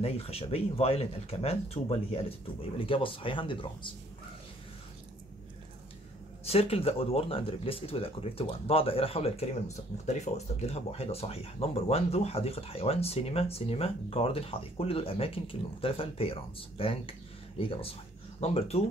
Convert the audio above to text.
الناي الخشبي، violin الكمان، tuba اللي هي آلة التوبة. يبقى الإجابة الصحيحة عندي drums. Circle the odd one and replace it with a correct one. ضع دائرة حول الكلمة المختلفة واستبدلها بواحدة صحيحة. Number 1 zoo حديقة حيوان، cinema سينما، garden حديقة. كل دول أماكن، كلمة مختلفة. ال parents bank الإجابة الصحيحة. Number 2.